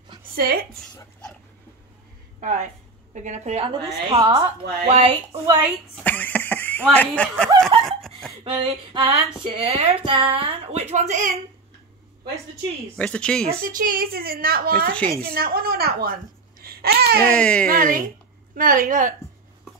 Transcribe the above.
Sit. Right, we're going to put it under this cart. Wait. Wait, wait. Wait. Ready? And cheers, and which one's it in? Where's the cheese? Where's the cheese? Where's the cheese? Is it in that one? Where's the cheese? Is it in that one or that one? Hey! Hey. Merly, Merly, look.